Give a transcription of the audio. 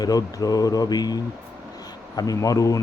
রৌদ্র রবি, আমি মরণ।